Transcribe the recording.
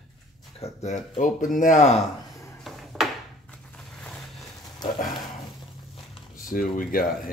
Cut that open now. See what we got here.